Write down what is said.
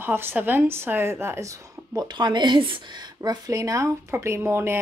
7:30, so that is what time it is roughly now, probably more near